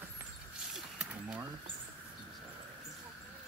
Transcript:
Mark.